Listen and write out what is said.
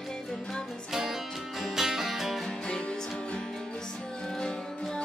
Baby mama's got to go. Baby's gonna slow.